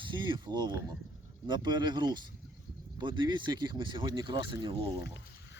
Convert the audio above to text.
Всіх ловимо на перегруз. Подивіться, яких ми сьогодні красенів ловимо.